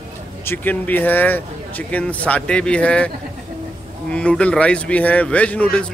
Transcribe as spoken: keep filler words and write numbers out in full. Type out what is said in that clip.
Chicken भी है, chicken साटे भी है, नूडल राइस भी है, वेज नूडल्स।